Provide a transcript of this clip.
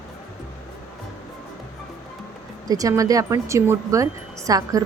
त्याच्यामध्ये आपण चिमूटभर साखर.